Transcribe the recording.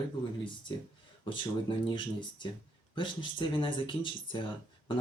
Очевидно, ніжність. Перш ніж ця війна закінчиться, вона.